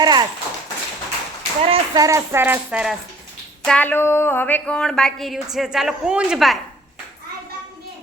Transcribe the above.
સરસ સરસ સરસ સરસ સરસ. ચાલો, હવે કોણ બાકી રહ્યું છે? ચાલો, કુંજભાઈ.